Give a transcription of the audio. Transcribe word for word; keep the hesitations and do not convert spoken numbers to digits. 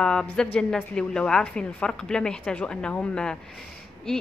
بزاف ديال الناس اللي ولاو عارفين الفرق بلا ما يحتاجوا انهم.